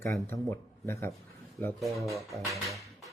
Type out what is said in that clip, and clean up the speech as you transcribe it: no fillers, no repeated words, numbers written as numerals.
การทั้งหมดนะครับ แล้วก็